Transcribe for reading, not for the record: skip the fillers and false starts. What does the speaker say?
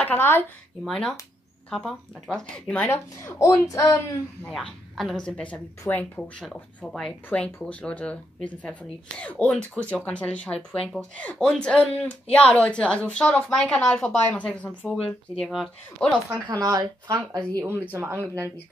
Kanal, wie meiner. Kappa, nein, Spaß, wie meiner. Und, naja, andere sind besser wie Prank Post, schaut oft vorbei. Prank Post, Leute, wir sind Fan von die. Und grüße dich auch ganz ehrlich, halt Prank Post. Und, ja, Leute, also schaut auf meinen Kanal vorbei, Marcel ist ein Vogel, seht ihr gerade. Und auf Frank Kanal, Frank, also hier oben wird es nochmal angeblendet, wie es